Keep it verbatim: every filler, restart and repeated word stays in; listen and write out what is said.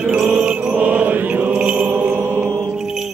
Твою.